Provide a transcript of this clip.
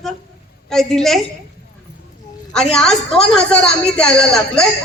काय दिले? आणि आज 2000 आम्ही द्यायला लागलोय.